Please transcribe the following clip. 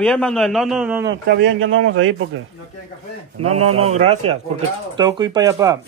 Bien, Manuel, no, no, no, no, está bien, ya no vamos a ir porque... ¿No quieren café? No, no, no, gracias, porque tengo que ir para allá, para...